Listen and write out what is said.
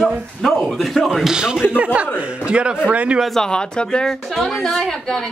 No, no, we jump in the water. Do you got a friend who has a hot tub there? Sean and I have done it.